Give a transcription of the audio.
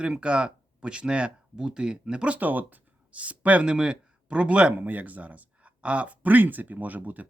Підтримка почне бути не просто от з певними проблемами, як зараз, а в принципі може бути.